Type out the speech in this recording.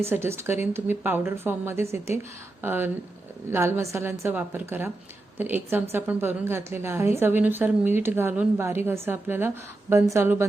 Suggest करेन तुम्ही powder फॉर्ममध्येच इथे लाल मसाल्यांचा वापर करा. तर 1 चमचा आपण भरून घातलेला आहे आणि चवीनुसार मीठ घालून बारीक असं आपल्याला बंद चालू बंद.